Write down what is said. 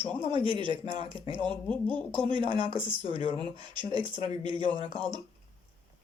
Şu an ama gelecek, merak etmeyin. Onu bu konuyla alakasız söylüyorum. Onu şimdi ekstra bir bilgi olarak aldım.